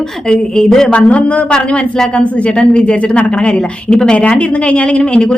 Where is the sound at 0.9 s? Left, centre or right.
Left.